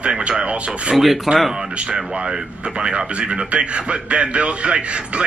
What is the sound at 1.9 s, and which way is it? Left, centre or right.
Speech, right.